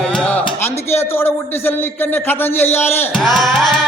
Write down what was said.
అందుకే తోడ పుట్టి సెల్ని ఇక్కడనే కథం చెయ్యాలి.